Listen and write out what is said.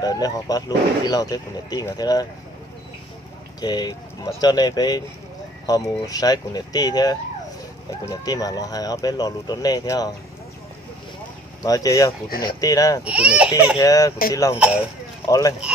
Daws nej ho pab hlub kuv tij laug thiab kuv niam tij nkawd thiab na. Ces mam coj nej peb ho mus saib kuv niam tij thiab, kuv niam tij mam los hais ob peb lo lus rau nej thiab os. No ces yog kuv tus niam tij na, kuv tus niam tij thiab kuv tij laug nkawd ob leeg.